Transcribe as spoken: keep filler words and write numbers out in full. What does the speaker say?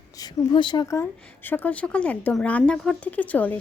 শুভ সকাল। সকাল সকাল একদম রান্নাঘর থেকে চলে।